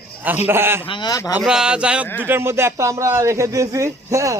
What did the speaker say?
আমরা যাই হোক দুটোর মধ্যে একটা আমরা রেখে দিয়েছি। হ্যাঁ।